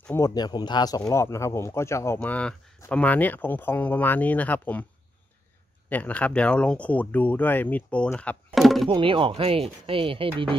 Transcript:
ทั้งหมดเนี่ยผมทา2รอบนะครับผมก็จะออกมาประมาณนี้พองๆประมาณนี้นะครับผม เนี่ยนะครับเดี๋ยวเราลองขูดดูด้วยมีดโปนะครับขูดไอ้พวกนี้ออกให้ดี